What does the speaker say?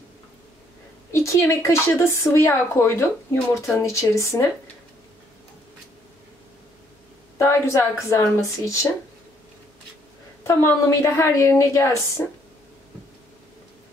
2 yemek kaşığı da sıvı yağ koydum yumurtanın içerisine. Daha güzel kızarması için. Tam anlamıyla her yerine gelsin.